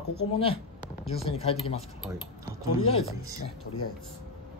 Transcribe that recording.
ここもね、純正に変えてきますから。はい。とりあえずですね、とりあえず。